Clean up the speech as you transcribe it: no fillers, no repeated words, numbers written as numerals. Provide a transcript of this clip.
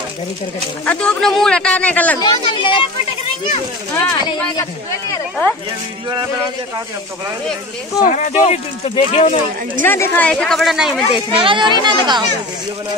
और तू अपना मुंह हटाने का लग। ये वीडियो ना बना के कहा कि हम कपड़ा तो देखे हो ना दिखाए कि कपड़ा नहीं मैं देखने। ना दिखाओ।